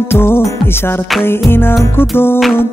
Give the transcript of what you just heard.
Ishaartay inaan ku doonto.